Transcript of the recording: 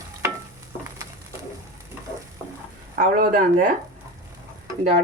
அவ்வளோதாங்க. இந்த.